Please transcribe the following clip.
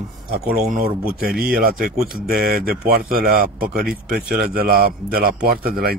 Acolo unor butelii, el a trecut de poartă, le-a păcălit pe cele de la poartă, de la